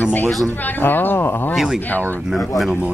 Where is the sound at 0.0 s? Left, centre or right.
Left.